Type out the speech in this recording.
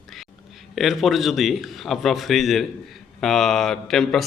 এরপরে যদি আপনার ফ্রিজের টেম্পারেচার।